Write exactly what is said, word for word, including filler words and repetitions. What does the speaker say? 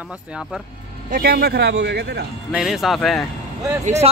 मस्त यहाँ पर। ये कैमरा खराब हो गया क्या तेरा? नहीं नहीं साफ है।